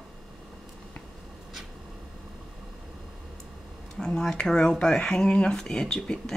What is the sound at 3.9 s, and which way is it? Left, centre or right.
Speech, centre.